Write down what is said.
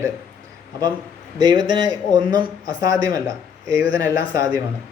അപ്പം ദൈവത്തിന് ഒന്നും അസാധ്യമല്ല, ദൈവത്തിനെല്ലാം സാധ്യമാണ്.